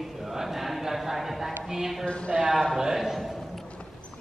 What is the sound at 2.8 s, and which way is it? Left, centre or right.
Speech, centre.